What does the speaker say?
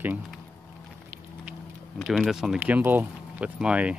I'm doing this on the gimbal with my